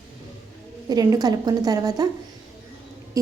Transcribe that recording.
ఈ రెండు కలుపుకున్న తర్వాత.